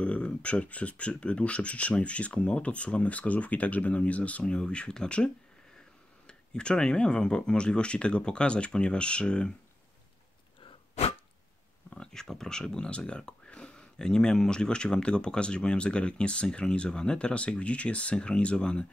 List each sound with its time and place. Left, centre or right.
0.0 s speech: left
4.5 s speech: left
12.0 s speech: centre